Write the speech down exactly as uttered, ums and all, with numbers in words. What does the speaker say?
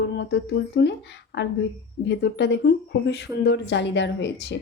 মতো তুলতুলে, আর ভেতরটা দেখুন খুবই সুন্দর জালিদার হয়েছে।